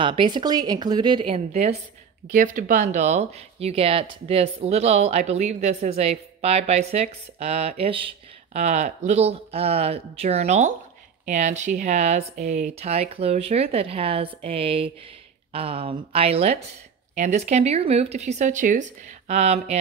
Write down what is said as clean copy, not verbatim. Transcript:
Basically included in this gift bundle, you get this little, I believe this is a 5x6 ish little journal. And she has a tie closure that has a eyelet, and this can be removed if you so choose.